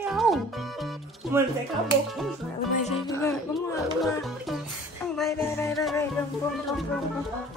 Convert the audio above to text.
Mano, você acabou com ela. Vai, vai, vai, vamos lá, vamos lá. Vai, vai, vai, vai, vai, vamos, vamos, vamos, vamos.